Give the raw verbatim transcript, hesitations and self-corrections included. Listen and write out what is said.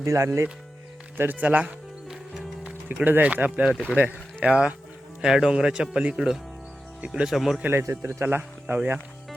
आणले. तर चला, तिकडे जायचं आपल्याला. तिकडे ह्या ह्या डोंगराच्या पलीकडं, तिकडे समोर खेळायचं. तर चला, जाऊया.